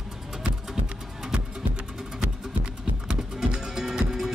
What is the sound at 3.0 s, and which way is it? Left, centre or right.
Music, right.